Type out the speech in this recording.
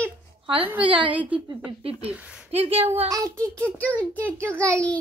Horn बजा रही थी, पिप पिप पिप पिप। फिर क्या हुआ?